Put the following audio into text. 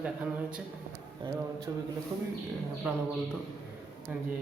দেখানো হয়েছে এবং ছবিগুলো খুবই প্রাণবন্ত। যে।